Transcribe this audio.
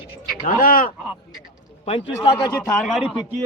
दादा, 25 लाखाची थार गाडी फिक्की.